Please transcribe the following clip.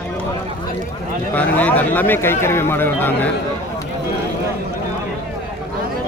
பாருங்க, இது எல்லாமே கைக்கறவை மாடுகள் தாங்க.